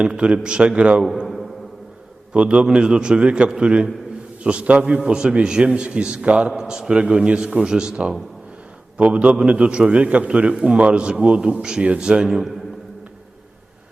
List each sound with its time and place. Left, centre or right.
0.0 s a man's voice: centre
2.3 s a man's voice: right